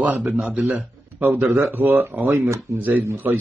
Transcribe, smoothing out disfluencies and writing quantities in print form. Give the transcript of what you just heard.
وهب بن عبد الله. وأبو الدرداء هو عويمر بن زيد بن قيس.